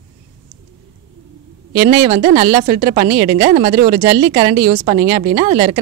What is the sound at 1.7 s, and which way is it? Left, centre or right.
Speech, right.